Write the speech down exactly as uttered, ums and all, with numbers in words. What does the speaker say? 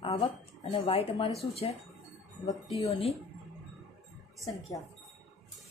આવક અને વાય તમારે શું છે? વ્યક્તિઓની સંખ્યા.